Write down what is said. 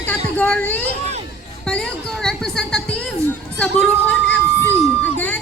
Category, palihog ko representative sa Buru-un FC. Again,